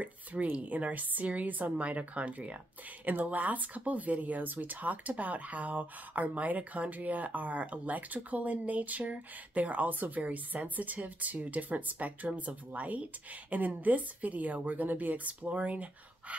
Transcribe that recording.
Three in our series on mitochondria. In the last couple videos, we talked about how our mitochondria are electrical in nature. They are also very sensitive to different spectrums of light. And in this video, we're going to be exploring